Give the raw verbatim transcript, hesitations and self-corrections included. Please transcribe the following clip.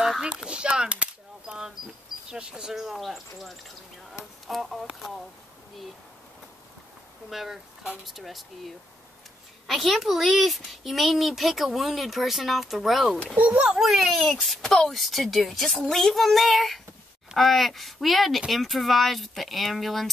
I think he shot himself, um, especially because there's all that blood coming out. I'll, I'll, I'll call the whomever comes to rescue you. I can't believe you made me pick a wounded person off the road. Well, what were you supposed to do? Just leave them there? Alright, we had to improvise with the ambulance.